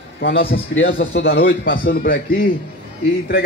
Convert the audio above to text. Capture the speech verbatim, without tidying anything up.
Com as nossas crianças toda noite passando por aqui e entregar.